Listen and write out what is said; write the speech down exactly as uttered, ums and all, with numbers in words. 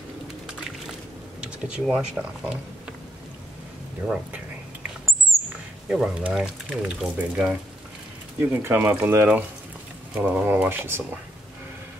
Let's get you washed off, huh? You're okay. You're all right. Here you go, big guy. You can come up a little. Hold on, I wanna wash you some more.